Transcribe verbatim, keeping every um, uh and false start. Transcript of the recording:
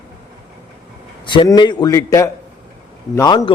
சென்னை உள்ளிட்ட நான்கு.